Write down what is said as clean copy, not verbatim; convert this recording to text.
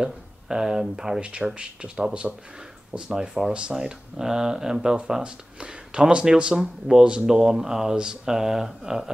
Parish Church, just opposite what's now Forestside in Belfast. Thomas Neilson was known as a